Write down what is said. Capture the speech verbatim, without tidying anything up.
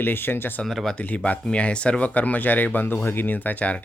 इलेक्शनच्या संदर्भातील ही बातमी आहे. सर्व कर्मचारी बंधू भगिनींचा चार.